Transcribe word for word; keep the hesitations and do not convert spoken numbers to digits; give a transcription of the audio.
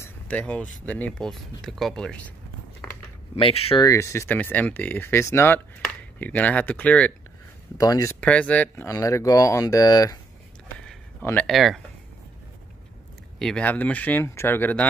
The hose, the nipples, the couplers. Make sure your system is empty. If it's not, you're gonna have to clear it. Don't just press it and let it go on the on the air. If you have the machine, try to get it done.